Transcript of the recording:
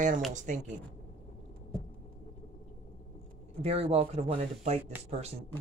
Animal is thinking. Very well could have wanted to bite this person.